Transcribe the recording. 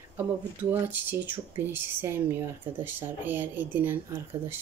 Ama bu dua çiçeği çok güneşi sevmiyor arkadaşlar. Eğer edinen arkadaşlar.